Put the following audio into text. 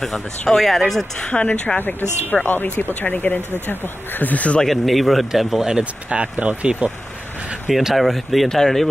On the street. Oh yeah, there's a ton of traffic just for all these people trying to get into the temple. This is like a neighborhood temple and it's packed now with people. The entire neighborhood.